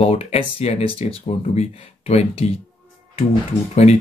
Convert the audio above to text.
About SC and ST, it's going to be 22 to 20.